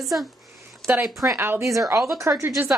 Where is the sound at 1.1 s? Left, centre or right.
Right.